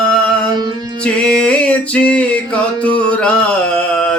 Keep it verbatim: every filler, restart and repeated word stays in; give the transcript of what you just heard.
চেয়ে চেয়ে কত রাত।